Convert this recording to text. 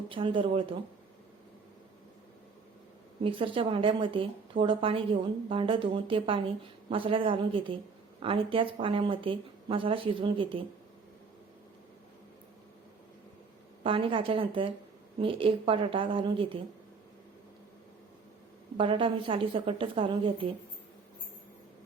छान दरवळतो. मिक्सरच्या भांड्यामध्ये थोडं पाणी घेऊन भांडं धुवून ते पाणी मसाल्यात घालून घेते आणि त्याच पाण्यामध्ये मसाला शिजवून घेते. पाणी घातल्यानंतर मी एक बटाटा घालून घेते. बटाटा मी सालीसकटच घालून घेते.